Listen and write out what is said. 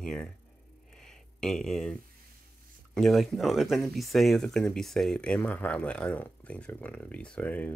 Here. And you're like, no, they're going to be saved. They're going to be saved. In my heart, I'm like, I don't think they're going to be saved.